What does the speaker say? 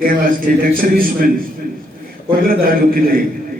Kerala state ex servicemen കൊല്ലം താലൂക്കിലെ.